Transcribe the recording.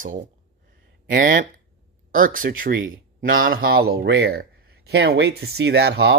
And Uxie, non-holo, rare. Can't wait to see that holo.